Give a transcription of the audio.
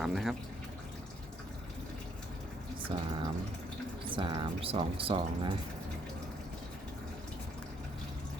นะครับ 3322นะ